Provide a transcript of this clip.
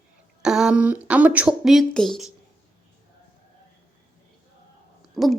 Ama çok büyük değil. Bu.